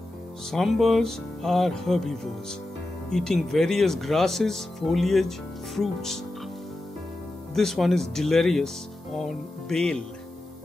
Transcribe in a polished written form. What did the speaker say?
Sambars are herbivores, eating various grasses, foliage, fruits. This one is delirious on bale.